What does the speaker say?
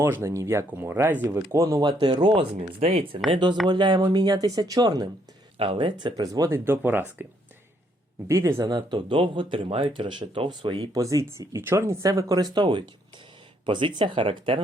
Можна ні в якому разі виконувати розмін. Здається, не дозволяємо мінятися чорним. Але це призводить до поразки. Білі занадто довго тримають решето в своїй позиції, і чорні це використовують. Позиція характерна.